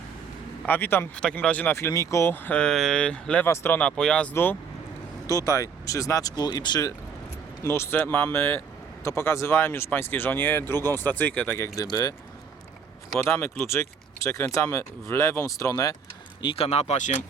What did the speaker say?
A witam w takim razie na filmiku. Lewa strona pojazdu. Tutaj przy znaczku i przy nóżce mamy, to pokazywałem już pańskiej żonie, drugą stacyjkę tak jak gdyby. Wkładamy kluczyk, przekręcamy w lewą stronę i kanapa się